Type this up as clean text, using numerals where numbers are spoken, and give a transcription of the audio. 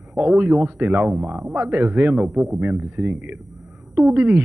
O Leôncio tem lá uma dezena ou pouco menos de seringueiro. Tudo dirigido.